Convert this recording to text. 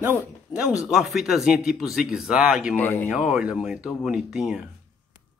Não, não é uma fitazinha tipo zigue-zague, mãe. É. Olha, mãe, tão bonitinha.